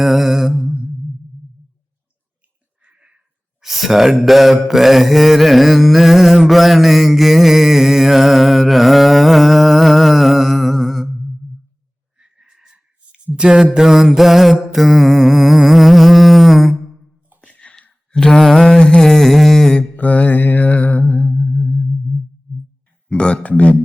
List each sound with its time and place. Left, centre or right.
0.0 s music: centre
2.8 s a sound: right
3.6 s mantra: centre
12.2 s a sound: centre
13.7 s music: centre
17.4 s a sound: left
18.1 s mantra: centre
20.0 s music: left
23.0 s speech: left